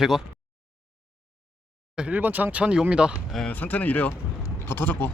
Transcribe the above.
제거. 1번 창 1002호입니다. 예, 상태는 이래요. 다 터졌고.